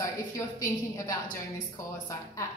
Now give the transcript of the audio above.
So if you're thinking about doing this course, I